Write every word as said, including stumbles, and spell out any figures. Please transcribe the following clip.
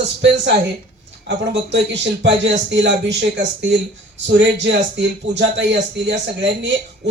Suspense आहे. आपण बघतोय की शिल्पाजी असतील, अभिषेक असतील, सुरेशजी असतील, पूजाताई असतील, या सगळ्यांनी.